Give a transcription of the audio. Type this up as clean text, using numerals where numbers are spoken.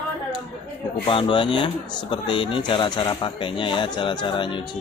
Buku panduannya seperti ini, cara-cara pakainya ya, cara-cara nyuci.